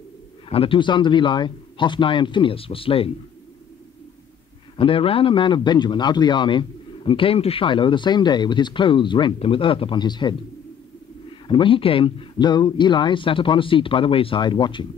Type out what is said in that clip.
And the two sons of Eli, Hophni and Phinehas, were slain. And there ran a man of Benjamin out of the army, and came to Shiloh the same day with his clothes rent and with earth upon his head. And when he came, lo, Eli sat upon a seat by the wayside watching.